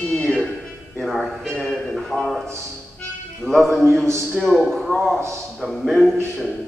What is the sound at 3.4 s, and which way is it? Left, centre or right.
A man's voice, centre.